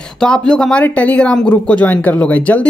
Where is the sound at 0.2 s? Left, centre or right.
Centre.